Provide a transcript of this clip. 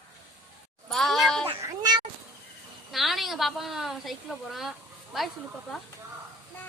பாய். நானும் எங்கள் பாப்பா சைக்கிளில் போகிறோம். பாய் சொல்லு பாப்பா.